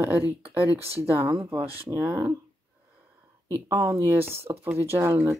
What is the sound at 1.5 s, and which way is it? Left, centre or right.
Speech, right.